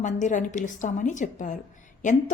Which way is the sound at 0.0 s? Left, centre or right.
Left.